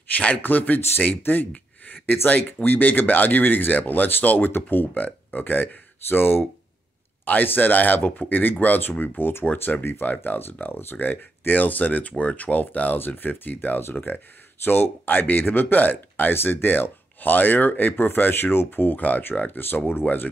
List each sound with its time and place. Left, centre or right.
0.4 s speech: left
7.2 s speech: left